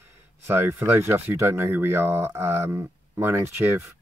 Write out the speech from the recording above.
So for those of us who don't know who we are, my name's Chiv.